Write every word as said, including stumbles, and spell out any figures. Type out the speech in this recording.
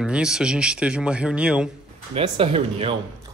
Nisso, a gente teve uma reunião. Nessa reunião,